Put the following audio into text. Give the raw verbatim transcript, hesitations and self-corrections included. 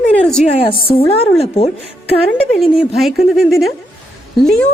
എനർജിയായ solar ഉള്ളപ്പോൾ current ബില്ലിനെ ഭയക്കുന്നതെന്തിന്? Leo.